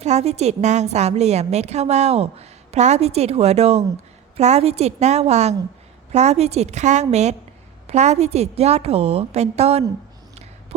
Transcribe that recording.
พระพิจิตรนางสามเหลี่ยมเม็ดข้าวเม่า พระพิจิตรหัวดง พระพิจิตรหน้าวัง พระพิจิตรข้างเม็ด พระพิจิตรยอดโถ เป็นต้น